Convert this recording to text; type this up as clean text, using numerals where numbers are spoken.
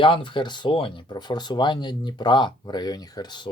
В Херсоні, про форсування Дніпра в районі Херсону.